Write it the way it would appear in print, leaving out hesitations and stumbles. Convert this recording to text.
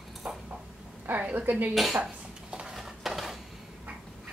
All right, look under your cups.